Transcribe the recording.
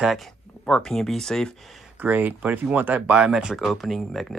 Tech or PNB safe, great. But if you want that biometric opening mechanism,